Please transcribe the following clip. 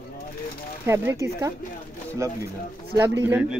Fabric इसका? Slub linen. Slub linen.